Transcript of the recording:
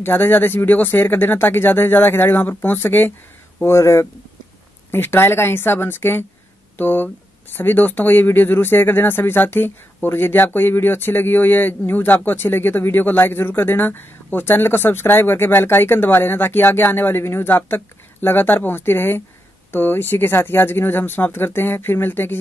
ज़्यादा से ज़्यादा इस वीडियो को शेयर कर देना ताकि ज़्यादा से ज़्यादा खिलाड़ी वहाँ पर पहुँच सके और इस ट्रायल का हिस्सा बन सकें। तो सभी दोस्तों को ये वीडियो जरूर शेयर कर देना सभी साथी। और यदि आपको ये वीडियो अच्छी लगी हो, ये न्यूज़ आपको अच्छी लगी हो तो वीडियो को लाइक जरूर कर देना और चैनल को सब्सक्राइब करके बेल का आइकन दबा लेना ताकि आगे आने वाली भी न्यूज़ आप तक लगातार पहुंचती रहे। तो इसी के साथ ही आज की न्यूज़ हम समाप्त करते हैं। फिर मिलते हैं किसी।